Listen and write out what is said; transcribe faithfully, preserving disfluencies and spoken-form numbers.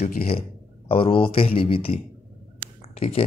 चुकी है और वो पहले भी थी, ठीक है।